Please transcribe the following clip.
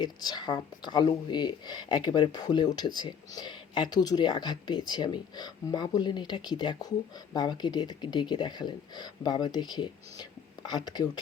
ছাপ কালো হয়ে একেবারে ফুলে উঠেছে, এত জোরে আঘাত পেয়েছি আমি। মা বললেন, এটা কি দেখো। বাবাকে ডেকে দেখালেন। বাবা দেখে আঁতকে উঠলেন।